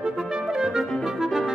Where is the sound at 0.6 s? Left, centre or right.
Centre.